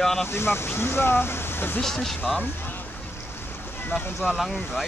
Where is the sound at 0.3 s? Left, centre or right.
Left.